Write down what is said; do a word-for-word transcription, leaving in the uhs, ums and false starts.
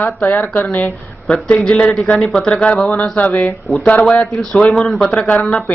तयार करणे, प्रत्येक जिल्ह्याच्या ठिकाणी पत्रकार भवन असावे, उतारवयातील सोय म्हणून पत्रकारांना.